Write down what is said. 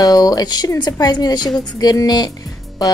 So it shouldn't surprise me that she looks good in it.